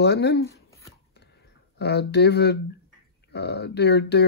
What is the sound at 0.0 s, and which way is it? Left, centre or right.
Speech, left.